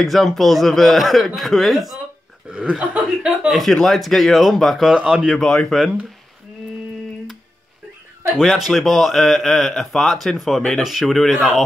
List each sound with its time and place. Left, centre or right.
0.0 s speech: centre
2.5 s speech: centre
3.4 s speech: centre
4.9 s speech: centre
5.4 s speech: centre
8.4 s speech: centre